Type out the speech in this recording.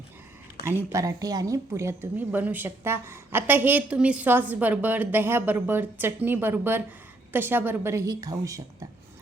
आणि पराठे आणि पुऱ्या तुम्ही बनवू शकता. आता हे तुम्ही सॉसबरोबर, दह्याबरोबर, चटणीबरोबर, कशाबरोबरही खाऊ शकता.